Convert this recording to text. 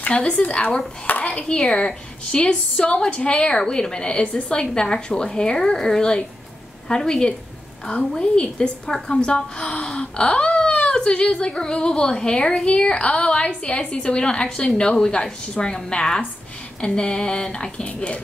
Now this is our pet here. She has so much hair. Wait a minute, is this like the actual hair or like, how do we get, oh wait, this part comes off. Oh, so she has like removable hair here. Oh, I see, I see. So we don't actually know who we got. She's wearing a mask. And then I can't get